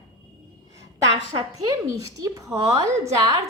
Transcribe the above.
তার সাথে মিষ্টি ফল যার।